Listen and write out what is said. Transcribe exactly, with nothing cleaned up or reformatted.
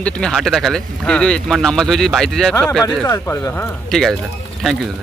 তুমি হাটে দেখালে, কেউ যদি তোমার নাম্বার ধরে যদি বাড়িতে যায় সব পেয়ে হ্যাঁ, বাড়িতে আসতে পারবে। হ্যাঁ। ঠিক আছে দাদা, thank you দাদা।